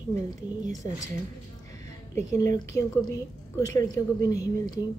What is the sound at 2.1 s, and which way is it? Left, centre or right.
A woman's voice, centre.